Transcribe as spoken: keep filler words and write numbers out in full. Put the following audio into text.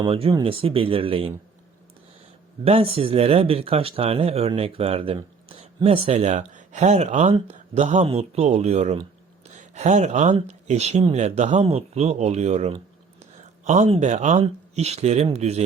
Cümlesi belirleyin. Ben sizlere birkaç tane örnek verdim. Mesela her an daha mutlu oluyorum. Her an eşimle daha mutlu oluyorum. An be an işlerim düzeliyor.